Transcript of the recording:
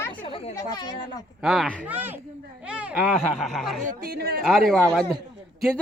हा हा हा हा हा. अरे वा वा. ते.